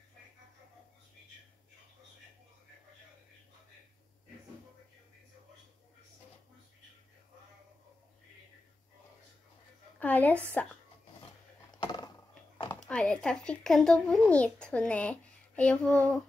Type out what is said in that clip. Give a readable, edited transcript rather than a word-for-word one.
Olha só. Olha, tá ficando bonito, né? Aí eu vou.